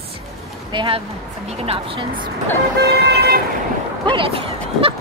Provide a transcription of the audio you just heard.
They have some vegan options. What?